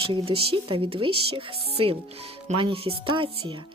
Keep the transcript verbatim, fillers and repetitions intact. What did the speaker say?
Душі та від вищих сил. Маніфестація.